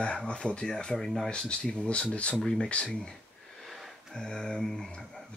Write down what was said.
I thought, yeah, very nice. And Steven Wilson did some remixing.